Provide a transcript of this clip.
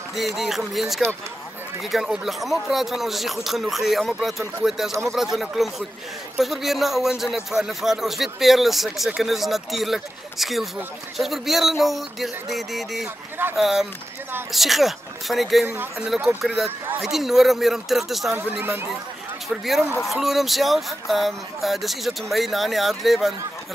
Die gemeenskap bietjie kan oplig. Almal praat van ons is nie goed genoeg nie, almal praat van kwotas, almal praat van 'n klomp goed. Ons probeer nou ouens in 'n vader, ons weet Perle se kinders is natuurlik skillful. So ons probeer hulle nou die siege van die game in hulle kop kry dat hy het nie nodig meer om terug te staan vir niemand nie. Ons probeer hom glo in homself. Dis iets wat vir my na in die hart lê, want